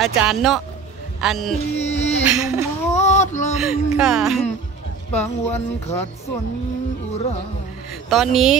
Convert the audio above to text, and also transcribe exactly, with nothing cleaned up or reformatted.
อาจารย์เนาะ อัน หนุ่มมอดลำ ค่ะ บางวันขาดสนอุรา ตอนนี้